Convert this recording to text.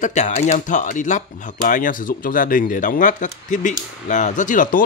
Tất cả anh em thợ đi lắp hoặc là anh em sử dụng trong gia đình để đóng ngắt các thiết bị là rất là tốt.